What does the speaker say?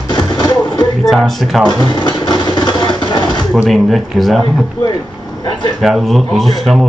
Bir tanesi kaldı. Bu da indi. Güzel. Biraz uzun, uzun süre ama.